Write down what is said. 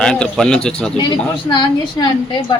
సాయంత్రం పని నుంచి వచ్చిన చూపినా. నేను ఇప్పుడు స్నానం చేసిన అంటే.